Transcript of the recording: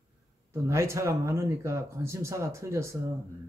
또 나이 차가 많으니까 관심사가 틀려서.